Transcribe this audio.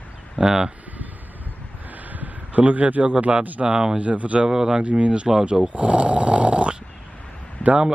Ja. Gelukkig heeft hij ook wat laten staan, want voor hetzelfde wat hangt hij me in de sloot zo. Daarom.